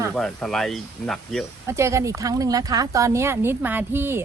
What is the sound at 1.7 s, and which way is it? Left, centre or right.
Speech, centre.